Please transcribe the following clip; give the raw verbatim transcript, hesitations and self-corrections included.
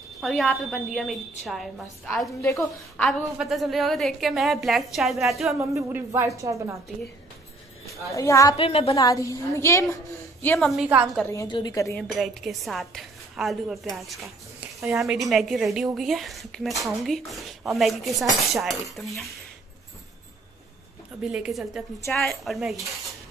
और यहाँ पे बन रही है मेरी चाय मस्त। आज तुम देखो, आपको पता चल रहा होगा देख के, मैं ब्लैक चाय बनाती हूँ और मम्मी पूरी वाइट चाय बनाती है। और यहाँ पे मैं बना रही हूँ, ये ये मम्मी काम कर रही हैं जो भी कर रही हैं ब्रेड के साथ आलू और प्याज का। और यहाँ मेरी मैगी रेडी हो गई है कि मैं खाऊंगी, और मैगी के साथ चाय एकदम यहाँ। अभी लेके चलते हैं अपनी चाय और मैगी।